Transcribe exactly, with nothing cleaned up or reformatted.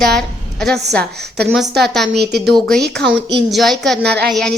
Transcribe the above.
रस्सा. तर मस्त आता आम्ही ते दोघंही खाऊन एन्जॉय करणार आहे आणि.